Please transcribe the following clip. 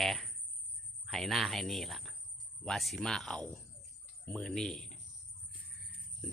ไฮ่นาไฮ่นี่ล่ะ ว่าสิมาเอามื้อนี้